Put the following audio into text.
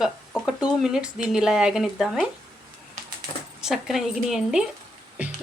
ఒక 2 మినిట్స్ దీన్ని ఇలా ఏగనిద్దామే. చక్కన ఎగినియండి.